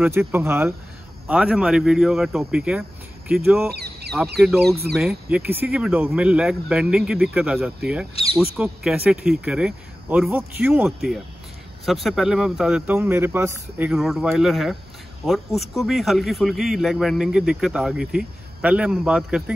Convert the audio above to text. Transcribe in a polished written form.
रचित पंघाल। आज हमारी वीडियो का टॉपिक है कि जो आपके डॉग्स में या किसी की भी डॉग में लेग बेंडिंग की दिक्कत आ जाती है उसको कैसे ठीक करें और वो क्यों होती है। सबसे पहले मैं बता देता हूँ, मेरे पास एक रोटवाइलर है और उसको भी हल्की फुल्की लेग बेंडिंग की दिक्कत आ गई थी। पहले हम बात करते हैं।